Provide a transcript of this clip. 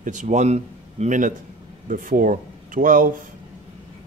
It's 1 minute before 12.